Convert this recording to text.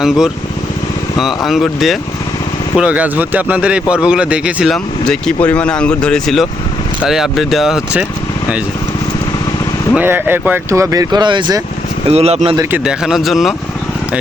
আঙ্গুর দিয়ে পুরো গাছ ভর্তি। আপনাদের এই পর্বগুলো দেখেছিলাম যে কি পরিমাণে আঙ্গুর ধরেছিল, তারই আপডেট দেওয়া হচ্ছে। এই যে এবং কয়েক থোকা বের করা হয়েছে, এগুলো আপনাদেরকে দেখানোর জন্য।